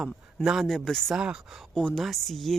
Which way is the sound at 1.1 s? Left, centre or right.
Centre.